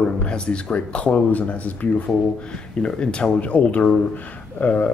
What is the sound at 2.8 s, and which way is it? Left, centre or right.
Speech, centre.